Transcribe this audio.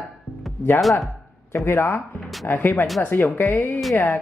Dở lên. Trong khi đó khi mà chúng ta sử dụng cái.